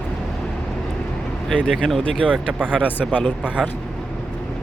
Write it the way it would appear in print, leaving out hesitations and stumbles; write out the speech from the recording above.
এই দেখেন ওদিকেও একটা পাহাড় আছে, বালুর পাহাড়।